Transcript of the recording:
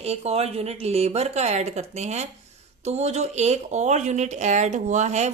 एक और unit labour का ऐड करते हैं, तो वो जो एक और यूनिट ऐड हुआ है।